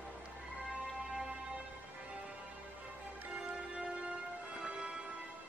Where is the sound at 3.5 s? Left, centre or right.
Centre.